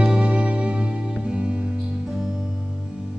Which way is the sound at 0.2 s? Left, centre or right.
Right.